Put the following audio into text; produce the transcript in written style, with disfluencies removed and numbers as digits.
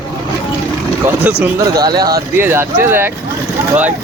কত সুন্দর গালে হাত দিয়ে যাচ্ছে দেখ ভাই।